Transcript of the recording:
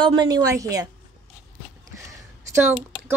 Menu right here. So go.